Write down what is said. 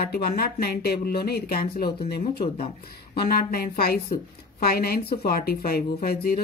109 టేబుల్లోనే ఇది క్యాన్సిల్ అవుతుందేమో చూద్దాం. 109 5 5 9 45, 5 0.